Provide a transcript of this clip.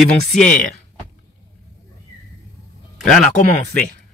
Devancière. Là, comment on fait?